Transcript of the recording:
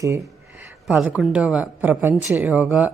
11వ ప్రపంచ యోగా.